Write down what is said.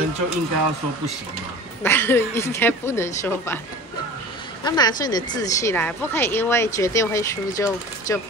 就应该要说不行吗？男人应该不能说吧？要拿出你的志气来，不可以因为决定会输就。